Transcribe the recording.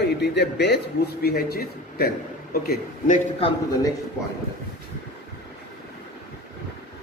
It is a base whose pH is 10. Okay, next come to the next point.